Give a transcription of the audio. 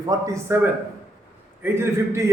47, 1850.